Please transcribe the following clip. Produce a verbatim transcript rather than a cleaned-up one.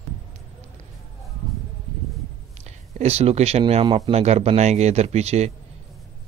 इस लोकेशन में हम अपना घर बनाएंगे इधर पीछे।